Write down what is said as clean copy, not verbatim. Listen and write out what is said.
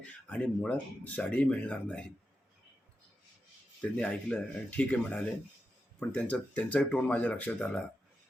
आणि मुळात साडी मिळणार नाही. त्यांनी ऐकलं आणि ठीक आहे म्हणाले, पण त्यांचाही टोन माझ्या लक्षात आला.